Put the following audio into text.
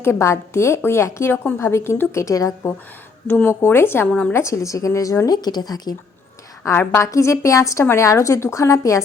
বাদ দিয়ে ওই একই রকমভাবে কিন্তু কেটে রাখবো, ডুমো করে, যেমন আমরা চিলি চিকেনের জন্য কেটে থাকি। আর বাকি যে পেঁয়াজটা, মানে আরও যে দুখানা পেঁয়াজ।